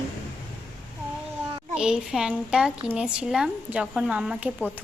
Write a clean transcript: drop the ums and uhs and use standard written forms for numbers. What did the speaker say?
এই ফ্যানটা কিনেছিলাম যখন মাম্মাকে প্রথম।